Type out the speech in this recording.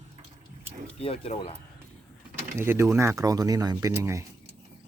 เกี่ยวจะเราล่ะ เดี๋ยวจะดูหน้ากรองตัวนี้หน่อยมันเป็นยังไง